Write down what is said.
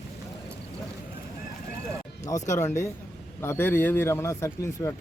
నమస్కారం అండి. నా పేరు ఏవి రమణ, సర్కిల్ ఇన్స్పెక్టర్.